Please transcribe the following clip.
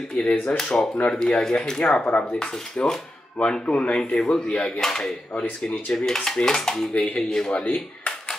Eraser sharpener दिया गया है। यहाँ पर आप देख सकते हो 1 to 9 table दिया गया है और इसके नीचे भी एक स्पेस दी गई है ये वाली।